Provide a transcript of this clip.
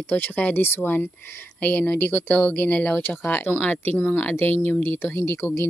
Ito, tsaka this one, ayan o, di ko to ginalaw. Tsaka itong ating mga adenium dito, hindi ko